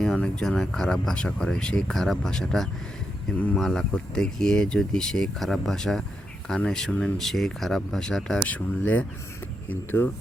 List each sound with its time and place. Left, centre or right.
0.2 s speech: centre
8.4 s speech: left